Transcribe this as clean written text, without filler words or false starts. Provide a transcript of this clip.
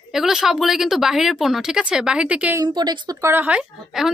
এগুলো সবগুলোই কিন্তু বাহিরের পণ্য, ঠিক আছে? বাহির থেকে ইম্পোর্ট এক্সপোর্ট করা হয়। এখন।